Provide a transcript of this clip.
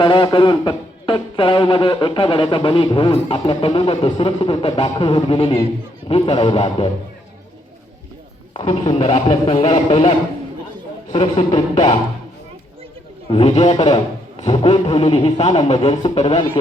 चढाया करून प्रत्येक चढाईमध्ये एका गड्याचा बली घेऊन आपल्या तंबूमध्ये सुरक्षितरित्या दाखल होत गेलेली ही चढाई बहादर. खूप सुंदर. आपल्या संघाला पहिला सुरक्षितरित्या विजयाकडे झुकवून ठेवलेली ही 6 नंबर जर्सी परिधान.